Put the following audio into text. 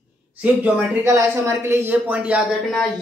सिर्फ geometrical isomer के लिए ये पॉइंट याद रखना।